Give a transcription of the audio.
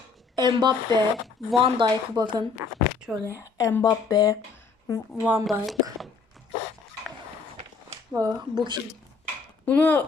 Mbappe, Van Dijk bakın. Şöyle Mbappe, Van Dijk. Bu kim? Bunu.